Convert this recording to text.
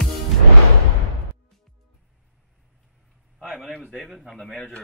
Hi, my name is David. I'm the manager